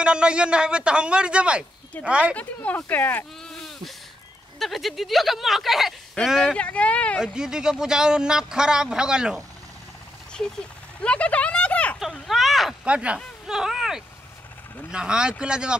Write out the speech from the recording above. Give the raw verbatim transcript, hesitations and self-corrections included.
ना नहीं नहेबे त हम मर जेबै। कथि महकै है? देखै छी दीदियो के महकै है। दीदी के बुझाओ नाक खराब भ गेल हो। छी छी लगे जाओ ना ओकरा। चल ना कट नहाय नहाय के ला जेबा।